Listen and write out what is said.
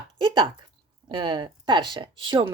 І так, перше, що ми